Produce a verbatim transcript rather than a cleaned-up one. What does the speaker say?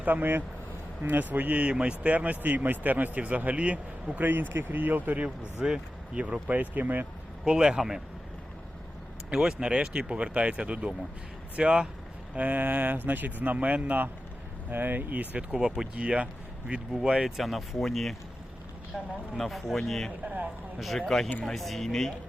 Своєї майстерності і майстерності взагалі українських ріелторів з європейськими колегами. І ось нарешті повертається додому. Ця е, значить, знаменна е, і святкова подія відбувається на фоні, на фоні Ж К «Гімназійний».